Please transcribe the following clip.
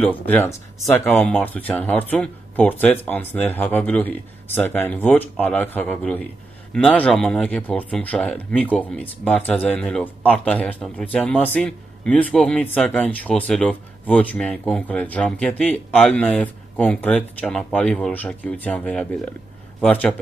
Դրանց սակավամարդության հարցում փորձեց անցնել հակագրոհի, սակայն ոչ արագ հակագրոհի։ Նա ժամանակ է փորձում շահել, մի կողմից բարձրաձայնելով արտահերթ ընտրության մասին, մյուս կողմից սակայն չխոսելով ոչ միայն կոնկրետ ժամկետի, այլ նաև կոնկրետ ճանապարհի որոշակիության վերաբերյալ։ Վարչապետ։